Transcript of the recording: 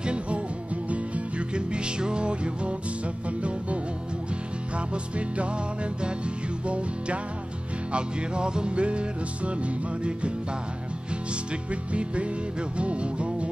Can hold. You can be sure you won't suffer no more. Promise me, darling, that you won't die. I'll get all the medicine money could buy. Stick with me, baby, hold on.